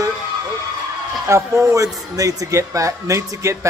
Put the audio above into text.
Our forwards need to get back.